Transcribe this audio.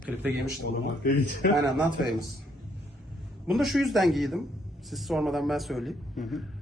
Klipte giymiştim bunu. Aynen, Not Famous. Bunu da şu yüzden giydim. Siz sormadan ben söyleyeyim.